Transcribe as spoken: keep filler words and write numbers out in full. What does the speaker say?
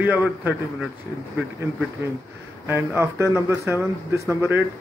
Hour thirty minutes in, in between. And after number seven, this number eight.